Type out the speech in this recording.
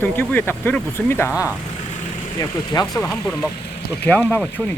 등기부에 딱 들어붙습니다. 예, 그 계약서가 함부로 막 그 계약하고 치우는.